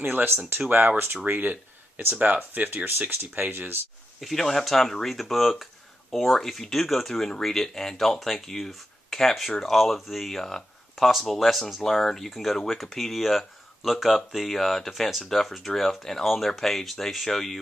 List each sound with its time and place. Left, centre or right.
0.0 s speech: right
4.2 s speech: centre